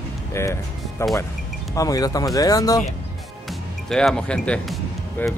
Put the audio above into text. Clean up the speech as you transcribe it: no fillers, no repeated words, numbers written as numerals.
Está bueno. Vamos que ya estamos llegando. Llegamos, gente.